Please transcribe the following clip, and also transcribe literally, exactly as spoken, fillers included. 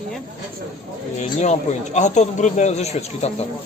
Nie? Nie mam pojęcia. A to brudne ze świeczki, tak, tak.